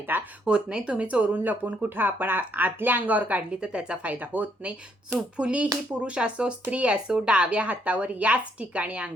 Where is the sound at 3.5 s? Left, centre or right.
Centre.